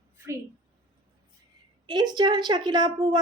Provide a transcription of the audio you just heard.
Free. S জাহান শাকিলা আপু।